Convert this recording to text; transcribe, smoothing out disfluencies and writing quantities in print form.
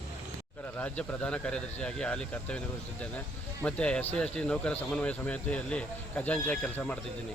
ರಾಜ್ಯ ಪ್ರಧಾನ ಕಾರ್ಯದರ್ಶಿಯಾಗಿ ಹಾಲಿ ಕರ್ತವ್ಯ ನಿರ್ವಹಿಸುತ್ತಿದ್ದೇನೆ ಮತ್ತು SC ST ನೌಕರ ಸಮನ್ವಯ ಸಮಿತಿಯಲ್ಲಿ ಖಜಾಂಚಿಯಾಗಿ ಕೆಲಸ ಮಾಡ್ತಿದ್ದೀನಿ.